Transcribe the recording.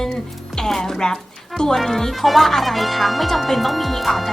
Airwrap ตัวนี้เพราะว่าอะไรคะ ไม่จำเป็นต้องมี